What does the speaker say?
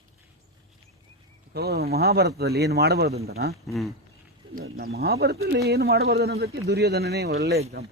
ಮಹಾಭಾರತದಲ್ಲಿ ಏನು ಮಾಡಬಾರ್ದು ಅಂತನಾ? ಮಹಾಭಾರತದಲ್ಲಿ ಏನು ಮಾಡಬಾರ್ದು ಅನ್ನೋದಕ್ಕೆ ದುರ್ಯೋಧನನೇ ಒಳ್ಳೆ ಎಕ್ಸಾಂಪಲ್.